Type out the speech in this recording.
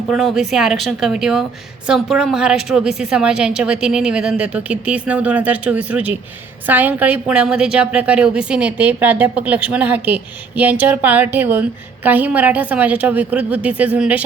संपूर्ण ओबीसी आरक्षण कमिटी व संपूर्ण महाराष्ट्र ओबीसी समाज यांच्या वतीने निवेदन देतो की 30/9/2024 रोजी सायंकाळी पुण्यामध्ये ज्या प्रकारे ओबीसी नेते प्राध्यापक लक्ष्मण हाके यांच्यावर पाळत ठेवून काही मराठा समाजाच्या विकृत बुद्धीचे झुंड.